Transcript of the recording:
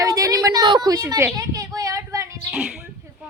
આવી જાય એની મને બહુ ખુશી છે. કોઈ અડવાની નહીં.